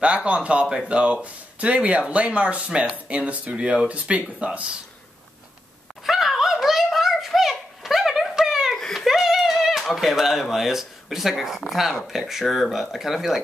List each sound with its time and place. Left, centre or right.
0.0 s speech: centre
6.0 s a sound: centre
8.7 s speech: centre